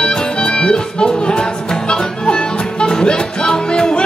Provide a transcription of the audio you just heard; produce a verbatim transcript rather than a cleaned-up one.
Real smokehouse bound. They call me.